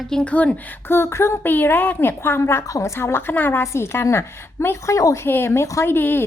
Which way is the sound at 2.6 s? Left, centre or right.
Left.